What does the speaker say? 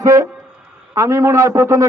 আমি মনে হয় প্রথমে।